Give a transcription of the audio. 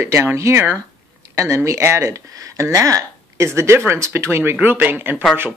Down here, and then we added. And that is the difference between regrouping and partial.